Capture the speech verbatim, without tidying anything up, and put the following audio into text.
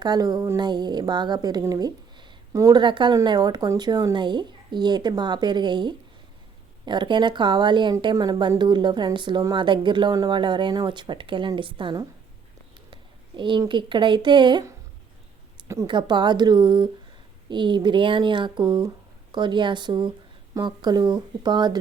రకాలు ఉన్నాయి బాగా పెరిగినవి. మూడు రకాలు ఉన్నాయి, ఒకటి కొంచెమే ఉన్నాయి. ఇవి అయితే బాగా పెరిగాయి. ఎవరికైనా కావాలి అంటే మన బంధువుల్లో, ఫ్రెండ్స్లో, మా దగ్గరలో ఉన్న వాళ్ళు ఎవరైనా వచ్చి పట్టుకెళ్ళండి, ఇస్తాను. ఇంక ఇక్కడైతే ఇంకా పాదులు, ఈ బిర్యానీ ఆకు, కొరియాసు మొక్కలు, పాదులు.